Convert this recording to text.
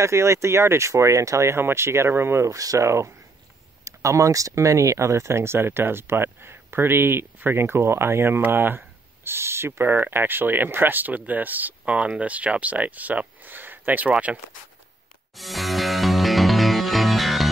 Calculate the yardage for you and tell you how much you got to remove. So, amongst many other things that it does, but pretty friggin' cool. I am super actually impressed with this on this job site. So, thanks for watching.